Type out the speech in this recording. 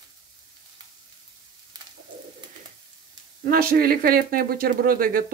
Наши великолепные бутерброды готовы.